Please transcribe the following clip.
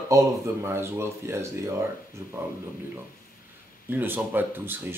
All of them are as wealthy as they are. Je parle dans deux langues. Ils ne sont pas tous riches.